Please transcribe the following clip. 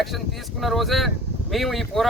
Action తీసుకున్న రోజే మేము ఈ పోరాటం.